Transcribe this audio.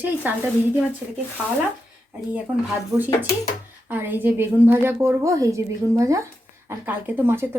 এই চালটা ভিজিয়ে দিয়ে আমার ছেলেকে খাওয়ালাম। আর এই এখন ভাত বসিয়েছি, আর এই যে বেগুন ভাজা করব, এই যে বেগুন ভাজা। আর কালকে তো মাছের।